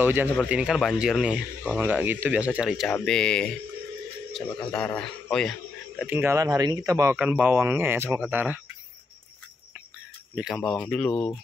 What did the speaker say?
Hujan seperti ini kan banjir nih. Kalau nggak gitu biasa cari cabe. Cabai Kaltara. Oh ya, ketinggalan hari ini kita bawakan bawangnya ya sama Kaltara. Belikan bawang dulu.